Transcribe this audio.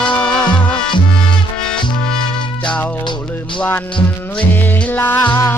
เจ้าลืมวันเวลา